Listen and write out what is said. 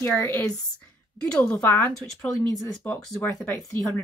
Here is good old Levant, which probably means that this box is worth about 300